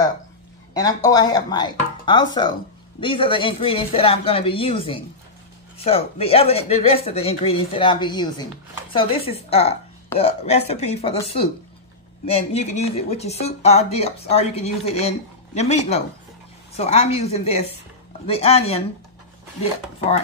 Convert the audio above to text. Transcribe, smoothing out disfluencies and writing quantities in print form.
Up. And I have my, also, these are the ingredients that I'm going to be using. So the rest of the ingredients that I'll be using. So this is the recipe for the soup. Then you can use it with your soup or dips, or you can use it in the meatloaf. So I'm using this, the onion dip for.